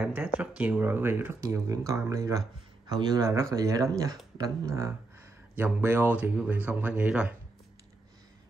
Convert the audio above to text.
Em test rất nhiều rồi quý vị, rất nhiều những con âm ly rồi, hầu như là rất là dễ đánh nha. Đánh dòng BO thì quý vị không phải nghĩ rồi.